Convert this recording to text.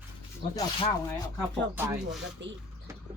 ก็จะเอาข้าวไง เอาข้าว ชอบ ปอกไป กินหัวกะทิ